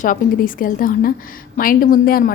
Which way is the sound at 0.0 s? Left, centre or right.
Left.